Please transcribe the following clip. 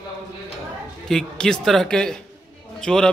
कि किस तरह के चोर।